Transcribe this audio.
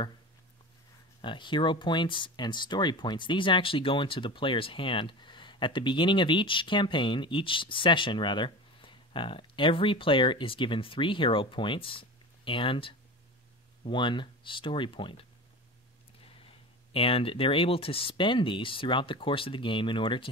Hero points and story points. These actually go into the player's hand. At the beginning of each campaign, each session rather, every player is given 3 hero points and 1 story point. And they're able to spend these throughout the course of the game in order to